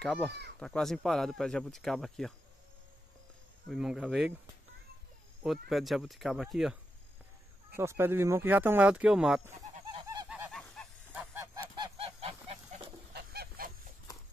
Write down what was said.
Ó, tá quase parado o pé de jabuticaba aqui, ó. O limão galego. Outro pé de jabuticaba aqui, ó. Só os pés de limão que já estão maiores do que o mato.